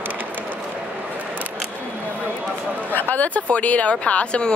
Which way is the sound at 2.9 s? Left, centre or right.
Left.